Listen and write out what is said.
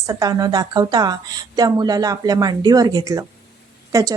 न दाखवता त्या मुलाला आपल्या मांडीवर घेतलं. त्याच्या.